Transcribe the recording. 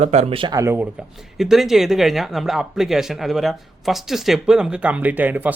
Permission hello കൊടുക്കുക. ഇത്രയും ചെയ്ത് കഴിഞ്ഞാൽ നമ്മുടെ ആപ്ലിക്കേഷൻ, അതുപോലെ ഫസ്റ്റ് സ്റ്റെപ്പ് നമുക്ക് കംപ്ലീറ്റ് ആയിട്ട്.